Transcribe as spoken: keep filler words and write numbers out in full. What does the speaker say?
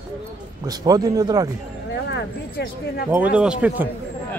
Gospodine dragi, mogu da vas pitam?